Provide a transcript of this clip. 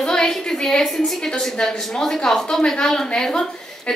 Εδώ έχει τη διεύθυνση και το συντονισμό 18 μεγάλων έργων.